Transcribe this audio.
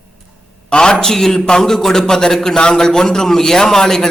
ஆட்சியில் பங்கு கொடுப்பதற்கு நாங்கள் ஒன்றும் ஏமாளிகள்.